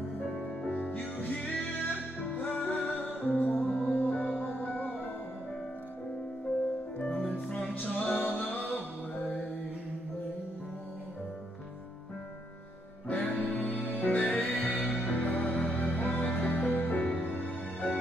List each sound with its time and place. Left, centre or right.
0.7 s music: left
7.2 s music: left
13.1 s music: left